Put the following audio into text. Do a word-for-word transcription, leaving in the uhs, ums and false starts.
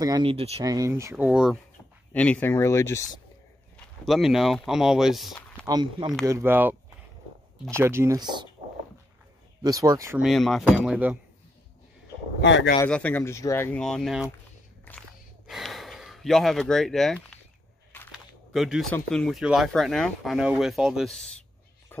I need to change or anything really, just let me know. I'm always, I'm, I'm good about judginess. This works for me and my family though. All right guys, I think I'm just dragging on now. Y'all have a great day. Go do something with your life right now. I know with all this